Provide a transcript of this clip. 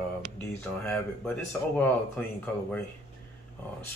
These don't have it, but it's overall a clean colorway.